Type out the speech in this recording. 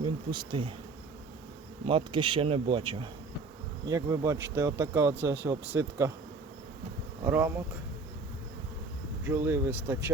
Він пустий. Матки ще не бачив. Як ви бачите, отака оце ось обсидка рамок. Бджоли вистачає.